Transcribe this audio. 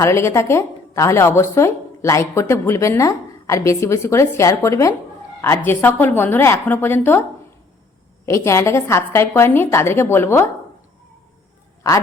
ভালো লেগে থাকে তাহলে অবশ্যই লাইক করতে ভুলবেন না, আর বেশি বেশি করে শেয়ার করবেন। আর যে সকল বন্ধুরা এখনও পর্যন্ত এই চ্যানেলটাকে সাবস্ক্রাইব করেননি তাদেরকে বলবো আর।